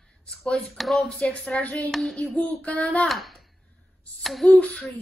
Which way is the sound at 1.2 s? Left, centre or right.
Left.